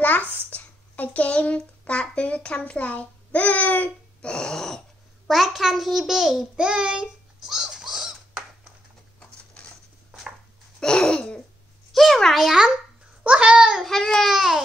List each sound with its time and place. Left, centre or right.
0.0 s a sound: left
0.5 s speech: left
4.2 s a sound: centre
5.3 s a child's voice: centre
7.4 s bird: centre
10.8 s babbling: centre
11.9 s a child's voice: centre
13.2 s a child's voice: centre
13.8 s a sound: centre
14.3 s a child's voice: centre